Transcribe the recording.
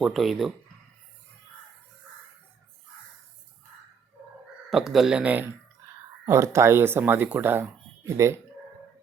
Photo ಇದು. ಪಕ್ಕದಲ್ಲೇನೆ ಅವ್ರ ತಾಯಿಯ ಸಮಾಧಿ ಕೂಡ ಇದೆ.